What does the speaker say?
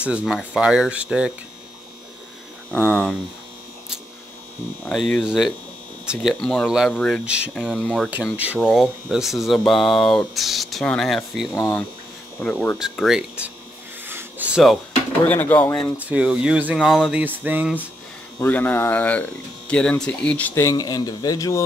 This is my Firestik. I use it to get more leverage and more control. This is about 2.5 feet long, but it works great. So we're gonna go into using all of these things. We're gonna get into each thing individually.